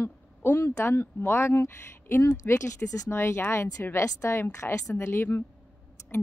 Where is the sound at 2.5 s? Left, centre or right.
Left.